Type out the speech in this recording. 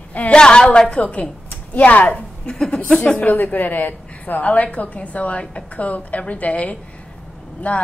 And Yeah, I like cooking. Yeah, she's really good at it. So I like cooking, so I cook every day.